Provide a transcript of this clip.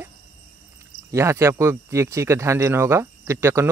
यहाँ से आपको एक चीज़ का ध्यान देना होगा कि टेक्नो।